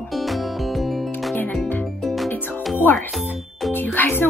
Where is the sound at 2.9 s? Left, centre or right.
Left.